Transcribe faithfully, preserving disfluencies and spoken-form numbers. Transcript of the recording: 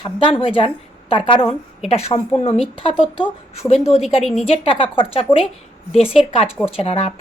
সাবধান হয়ে যান, তার কারণ এটা সম্পূর্ণ মিথ্যা তথ্য। শুভেন্দু অধিকারী নিজের টাকা খরচা করে দেশের কাজ করছেন আর।